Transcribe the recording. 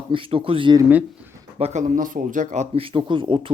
69-20. Bakalım nasıl olacak? 69-30.